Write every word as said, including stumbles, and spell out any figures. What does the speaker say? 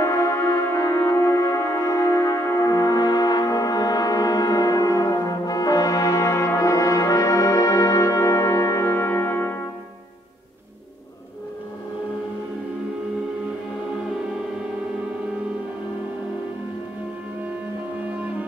(no speech)